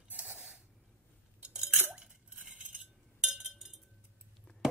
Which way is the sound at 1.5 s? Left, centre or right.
Centre.